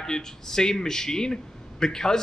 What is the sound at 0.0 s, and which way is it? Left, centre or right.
A man's voice, centre.